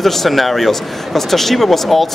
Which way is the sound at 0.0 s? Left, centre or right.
Centre.